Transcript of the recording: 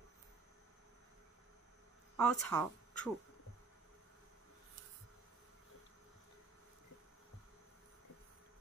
凹槽处。